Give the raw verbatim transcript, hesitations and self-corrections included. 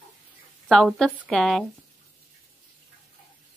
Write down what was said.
चावतस काय?